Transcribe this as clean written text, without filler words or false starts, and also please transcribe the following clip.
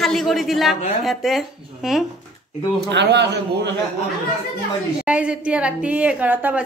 খালী কৰি দিলা ইয়াতে। আৰু আছে, বহুত আছে, বহুত আছে। গাইজ, এতিয়া ৰাতি 11টা বাজি।